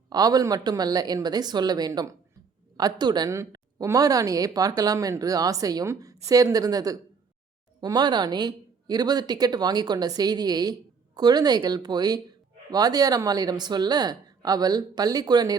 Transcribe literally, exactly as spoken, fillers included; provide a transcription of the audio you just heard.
ஆவல் மட்டுமல்ல என்பதை சொல்ல வேண்டும். அத்துடன் உமாராணியை பார்க்கலாம் என்று ஆசையும் சேர்ந்திருந்தது. உமாராணி இருபது டிக்கெட் வாங்கி கொண்ட செய்தியை குழந்தைகள் போய் வாத்தியாரம்மாளிடம் சொல்ல, அவள் பள்ளிக்கூட.